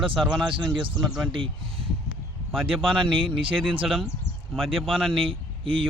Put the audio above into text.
సర్వనాశనం చేస్తున్నటువంటి మద్యపానాన్ని నిషేధించడం, మద్యపానాన్ని ఈ.